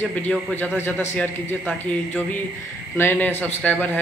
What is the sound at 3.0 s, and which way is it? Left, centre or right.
A man's voice, left.